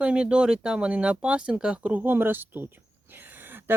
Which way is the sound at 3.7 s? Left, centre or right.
Right.